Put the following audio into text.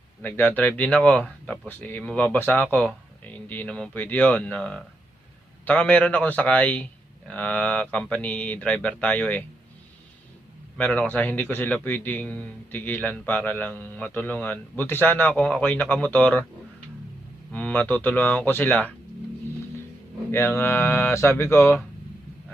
Nagda-drive din ako, tapos eh, mababasa ako. Eh, hindi naman pwede yun. Tsaka meron akong sakay, company driver tayo eh. Meron ako sa hindi ko sila pwedeng tigilan para lang matulungan. Buti sana kung ako'y nakamotor, matutulungan ko sila. Kaya nga sabi ko,